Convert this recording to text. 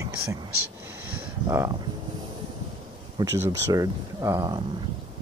Things, which is absurd.